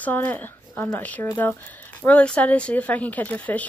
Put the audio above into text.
On it. I'm not sure though. Really excited to see if I can catch a fish.